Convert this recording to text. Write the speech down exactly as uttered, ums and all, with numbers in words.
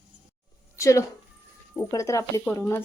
चलो, उकड तर आपली करूनच.